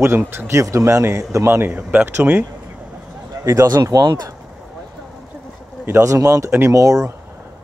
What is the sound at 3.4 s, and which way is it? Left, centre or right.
Speech, right.